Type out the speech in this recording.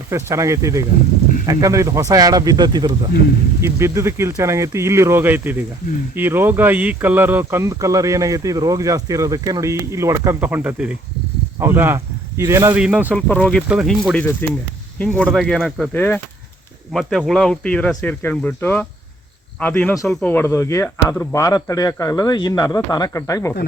Surface ಚೆನ್ನಾಗೈತಿ ಇದೀಗ. ಯಾಕಂದ್ರೆ ಇದು ಹೊಸ ಯಾಡ ಬಿದ್ದತಿ ಇದ್ರದ್ದು. ಇದು ಬಿದ್ದದಕ್ಕೆ ಇಲ್ಲಿ ಚೆನ್ನಾಗೈತಿ, ಇಲ್ಲಿ ರೋಗ ಐತಿ ಇದೀಗ. ಈ ರೋಗ, ಈ ಕಲರ್, ಕಂದ್ ಕಲರ್ ಏನಾಗೈತಿ, ಇದು ರೋಗ ಜಾಸ್ತಿ ಇರೋದಕ್ಕೆ ನೋಡಿ ಇಲ್ಲಿ ಹೊಡ್ಕಂತ ಹೊಂಟತಿ ಇದು. ಹೌದಾ? ಇದೇನಾದ್ರೂ ಇನ್ನೊಂದು ಸ್ವಲ್ಪ ರೋಗ ಇತ್ತಂದ್ರೆ ಹಿಂಗೆ ಹೊಡಿತೈತಿ. ಹಿಂಗೆ ಹಿಂಗೆ ಹೊಡೆದಾಗ ಏನಾಗ್ತೈತಿ, ಮತ್ತೆ ಹುಳ ಹುಟ್ಟಿ ಇದ್ರ ಸೇರ್ಕೊಂಡ್ಬಿಟ್ಟು ಅದು ಇನ್ನೊಂದು ಸ್ವಲ್ಪ ಒಡೆದೋಗಿ ಅದ್ರ ಭಾರ ತಡೆಯೋಕ್ಕಾಗಲ್ಲದೆ ಇನ್ನು ಅರ್ಧ ತಾನ ಕಟ್ಟಾಗಿ ಬರ್ತದೆ.